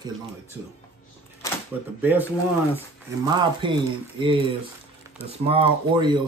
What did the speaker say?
There's only two. But the best ones, in my opinion, is the small Oreo.